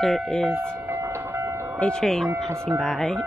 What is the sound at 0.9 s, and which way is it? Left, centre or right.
Train, right.